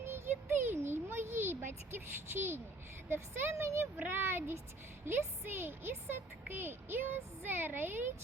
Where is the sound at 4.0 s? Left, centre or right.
Right.